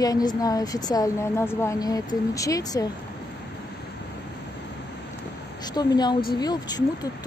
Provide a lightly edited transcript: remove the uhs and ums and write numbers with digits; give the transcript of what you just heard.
Я не знаю официальное название этой мечети. Что меня удивило, почему тут